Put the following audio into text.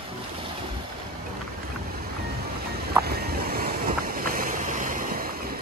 (no speech)